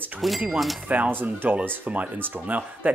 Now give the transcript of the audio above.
$21,000 for my install. Now, that